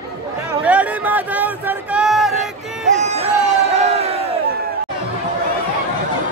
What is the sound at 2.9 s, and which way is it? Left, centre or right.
Music, right.